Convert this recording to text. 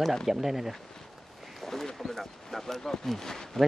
Có đạp dậm lên này rồi. Coi như là không nên đạp lên phải không? Ừ. Bên.